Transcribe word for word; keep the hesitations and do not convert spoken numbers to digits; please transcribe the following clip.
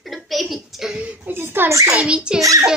The baby. I just got a baby turtle.